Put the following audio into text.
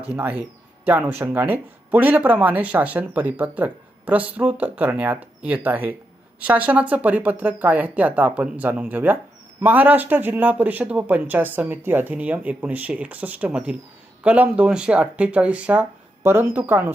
आहे. त्या अनुषंगाने पुढीलप्रमाणे शासन परिपत्रक प्रस्तुत करण्यात येत आहे. शासनाचं परिपत्रक काय आहे ते आता आपण जाणून घेऊया. महाराष्ट्र जिल्हा परिषद व पंचायत समिती अधिनियम 1961 मधील कलम 248च्या परंतु.